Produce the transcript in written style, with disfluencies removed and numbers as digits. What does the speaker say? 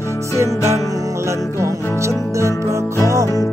เสียงดังลั่นก้องฉันเดินประคอง